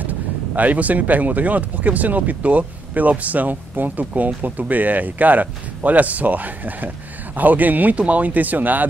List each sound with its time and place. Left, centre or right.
0.6 s speech: right